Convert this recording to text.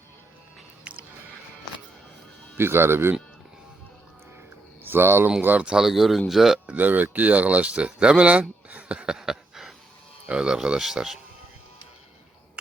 Bir garibim zalim kartalı görünce demek ki yaklaştı. Değil mi lan? Evet arkadaşlar.